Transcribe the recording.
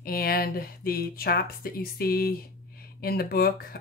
And the chops that you see in the book